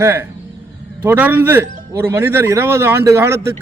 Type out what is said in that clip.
தொடர்ந்து ஒரு மனிதர் 20 ஆண்டு காலத்துக்கு.